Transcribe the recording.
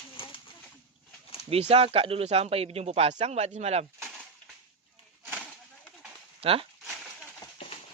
Bisa kak dulu sampai jumpa pasang berarti semalam. Hah?